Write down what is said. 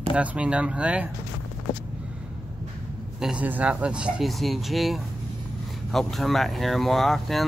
That's me done today. This is Atlets TCG. Hope to come back here more often.